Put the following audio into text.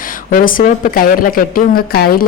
ஒரு சிவப்பு கயிறில் கட்டி உங்கள் கையில்.